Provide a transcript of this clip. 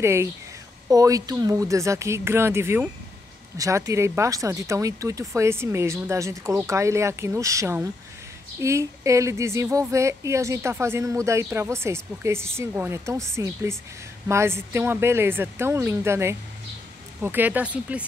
Tirei 8 mudas aqui, grande, viu? Já tirei bastante. Então o intuito foi esse mesmo, da gente colocar ele aqui no chão e ele desenvolver, e a gente tá fazendo muda aí pra vocês, porque esse singônio é tão simples, mas tem uma beleza tão linda, né? Porque é da simplicidade.